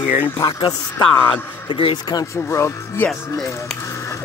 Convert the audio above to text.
Here in Pakistan, the greatest country in the world. Yes, man.